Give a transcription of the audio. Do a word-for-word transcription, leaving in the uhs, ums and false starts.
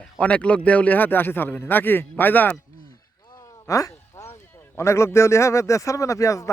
অনেক লোক দেউলি হ্যাঁ দেশে ছাড়বে না নাকি ভাইজান? হ্যাঁ, অনেক লোক দেউলি হ্যাঁ দেশ ছাড়বে না পেঁয়াজ।